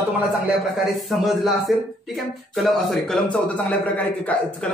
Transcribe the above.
तुम्हाला चांगल्या प्रकारे समजला असेल. ठीक आहे, कलम 14 चांगल्या प्रकारे, कलम.